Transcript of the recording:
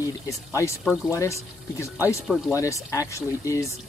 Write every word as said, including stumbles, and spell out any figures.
Is iceberg lettuce, because iceberg lettuce actually is